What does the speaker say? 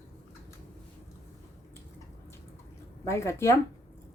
ใบกระเทียม